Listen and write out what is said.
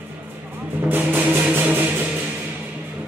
(no speech)